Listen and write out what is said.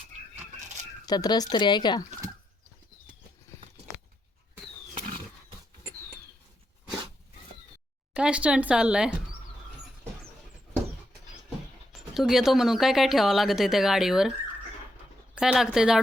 त्यात रस तरी आहे का? काय स्टंट चाललाय? तू घेतो म्हणून काय काय ठेवावं लागत आहे त्या गाडीवर? काय लागतंय? झाडू.